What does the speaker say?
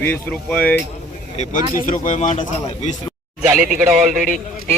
20 रुपये, हे 25 रुपये मांडा. चला, 20. झाले तिकडे ऑलरेडी.